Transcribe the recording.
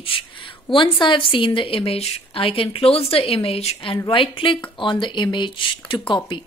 Once I have seen the image, I can close the image and right click on the image to copy.